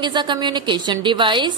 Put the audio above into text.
Is a communication device.